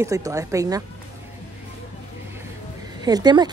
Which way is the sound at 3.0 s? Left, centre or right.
Centre.